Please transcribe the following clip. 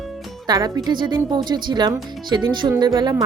তারাপীঠে যেদিন পৌঁছেছিলাম সেদিন সন্ধেবেলা।